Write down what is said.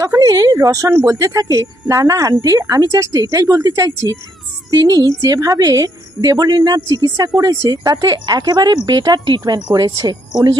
তখনই রোশন বলতে থাকে, না না আন্টি, আমি জাস্ট এটাই বলতে চাইছি, তিনি যেভাবে দেবলীনার চিকিৎসা করেছে তাতে একেবারে বেটার ট্রিটমেন্ট করেছে। উনি।